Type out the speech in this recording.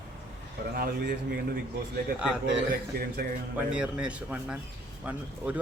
കുറേ നാളുകൾക്ക് ശേഷം വീണ്ടും ബിഗ് ബോസിലേക്ക് എത്തിയപ്പോൾ ഒരു എക്സ്പീരിയൻസ് ഒക്കെ എങ്ങനെയുണ്ടായിരുന്നു? വൺ ഇയറിന് ശേഷം, വൺ ഒരു.